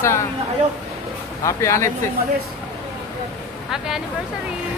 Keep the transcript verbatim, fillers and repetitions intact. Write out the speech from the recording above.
Happy anniversary. Happy anniversary!